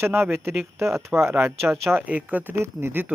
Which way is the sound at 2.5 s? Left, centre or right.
Right.